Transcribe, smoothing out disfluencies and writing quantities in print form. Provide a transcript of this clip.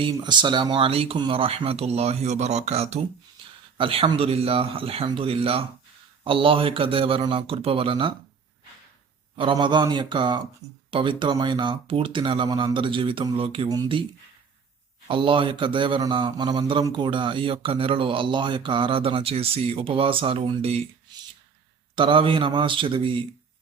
అస్సలాము అలైకుం వరహ్మతుల్లాహి వబరకాతు. అల్హమ్దులిల్లాహ్, అల్హమ్దులిల్లాహ్. అల్లాహ్ యొక్క దయ వలన, కృప వలన రమదాన్ యొక్క పవిత్రమైన పూర్తి నెల మన అందరి జీవితంలోకి ఉంది. అల్లాహ్ యొక్క దయ వలన మనమందరం కూడా ఈ యొక్క నెలలో అల్లాహ్ యొక్క ఆరాధన చేసి, ఉపవాసాలు ఉండి, తరావీ నమాజ్ చదివి.